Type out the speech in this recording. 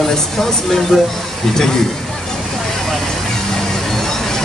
As council member 李振宇。